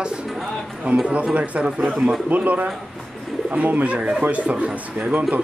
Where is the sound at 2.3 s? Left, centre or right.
Right.